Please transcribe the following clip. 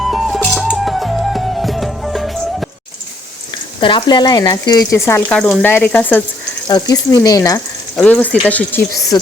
तर आपल्याला आहे ना केळीचे साल काढून डायरेक्ट असंच किसणीने ना व्यवस्थित असे चिप्स.